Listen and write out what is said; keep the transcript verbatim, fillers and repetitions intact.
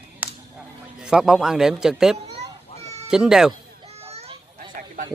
Phát bóng ăn điểm trực tiếp chín đều.